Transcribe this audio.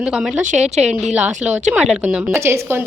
కామెంట్లో షేర్ చేయండి. లాస్ట్లో వచ్చి మాట్లాడుకుందాం. చేసుకొని.